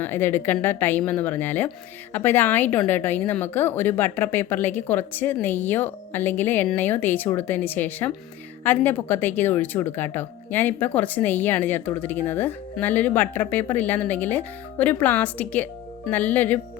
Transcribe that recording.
ഇതെടുക്കേണ്ട time എന്ന് പറഞ്ഞാൽ. അപ്പോൾ ഇതായിട്ടുണ്ട് കേട്ടോ. ഇനി നമുക്ക് ഒരു ബട്ടർ പേപ്പറിലേക്ക് കുറച്ച് നെയ്യോ അല്ലെങ്കിൽ എണ്ണയോ തേച്ച് കൊടുത്തതിന് ശേഷം അതിന്റെ പൊക്കത്തേക്ക് ഇത് ഒഴിച്ചു കൊടുക്കാം കേട്ടോ. ഞാനിപ്പോൾ കുറച്ച് നെയ്യാണ് ചേർത്ത് കൊടുത്തിരിക്കുന്നത്. നല്ലൊരു ബട്ടർ പേപ്പർ ഇല്ലാന്നുണ്ടെങ്കിൽ ഒരു പ്ലാസ്റ്റിക് നല്ലൊരു